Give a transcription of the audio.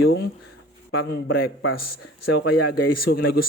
Yung pang breakfast. So kaya guys, kung nagustuhan